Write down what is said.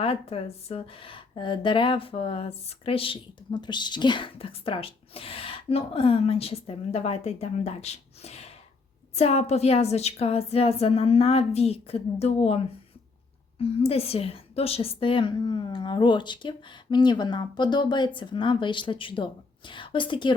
З дерев, з криші, і тому трошечки так страшно. Ну, менше з тим, давайте йдемо далі. Ця пов'язочка зв'язана на вік десь до 6 рочків. Мені вона подобається, вона вийшла чудово. Ось такі.